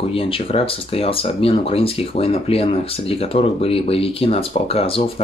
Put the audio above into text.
Куюн-Чокрак состоялся обмен украинских военнопленных, среди которых были боевики нацполка «Азов»